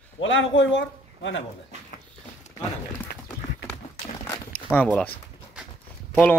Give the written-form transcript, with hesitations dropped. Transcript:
Bolani qo'yib yubor. Mana bola. Mana bola. Mana bolasi. Polvon.